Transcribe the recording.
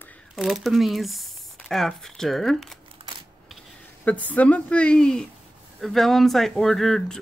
I'll open these after. But some of the vellums I ordered